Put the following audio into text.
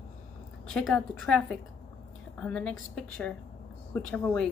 Check out the traffic on the next picture, whichever way.